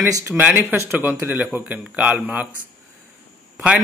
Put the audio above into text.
Manifesto গ্রন্থটির লেখক Karl Marx.